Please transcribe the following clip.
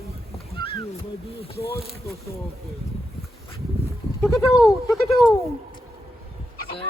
Chill, maybe you join it or something.